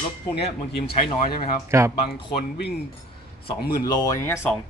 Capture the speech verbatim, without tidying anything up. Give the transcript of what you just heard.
รถพวกเนี้ยบางทีมันใช้น้อยใช่ไหมครับ ครับ บางคนวิ่ง สองหมื่นโลอย่างเงี้ยสอง